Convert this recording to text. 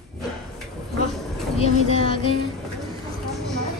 अभी हम इधर आ गए हैं।